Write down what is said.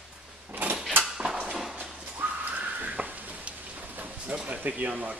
Oh, I think he unlocked.